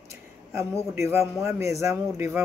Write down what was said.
Amour devant moi, mes amours devant.